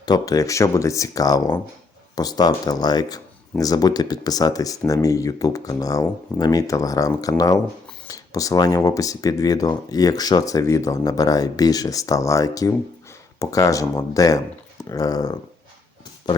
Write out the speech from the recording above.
Тобто, якщо буде цікаво, поставте лайк, не забудьте підписатись на мій YouTube канал, на мій телеграм канал, посилання в описі під відео. І якщо це відео набирає більше 100 лайків, покажемо, де.